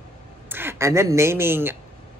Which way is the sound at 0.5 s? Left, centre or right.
Centre.